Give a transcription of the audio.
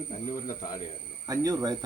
500-ന്റെ താഴെയായിരുന്നു. 500 രൂപ.